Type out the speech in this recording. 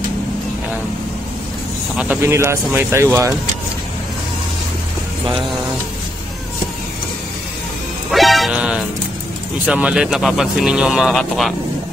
Ayan. Sa katabi nila sa may Taiwan. Ayan. Yung isa maliit, napapansin ninyo mga katuka.